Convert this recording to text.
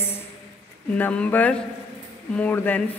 Number more than.